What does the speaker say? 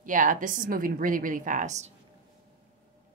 Yeah, this is moving really, really fast.